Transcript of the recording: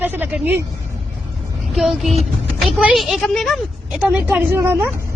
پیسے لگن گے، کیونکہ اک واری اک نے نا، ایہہ تہانوں اک کہانی سناؤنا۔